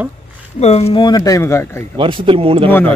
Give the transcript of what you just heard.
3 time காய்க்கும். வருஷத்தில் 3 தடவை.